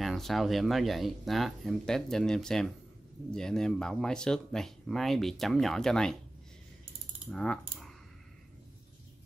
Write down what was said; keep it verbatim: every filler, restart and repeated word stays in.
Hàng sau thì em nói vậy đó, em test cho anh em xem. Vậy anh em bảo máy xước đây, máy bị chấm nhỏ cho này đó.